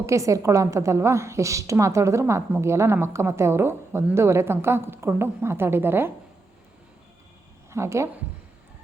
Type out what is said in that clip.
Okay, ಸೇರ್ಕೊಳ್ಳೋ ಅಂಥದ್ದಲ್ವ, ಎಷ್ಟು ಮಾತಾಡಿದ್ರೂ ಮಾತು ಮುಗಿಯಲ್ಲ. ನಮ್ಮ ಅಕ್ಕ ಮತ್ತು ಅವರು 1:30 ತನಕ ಕುತ್ಕೊಂಡು ಮಾತಾಡಿದ್ದಾರೆ. ಹಾಗೆ.